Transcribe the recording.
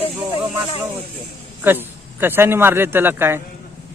कशाने मारले त्याला काय?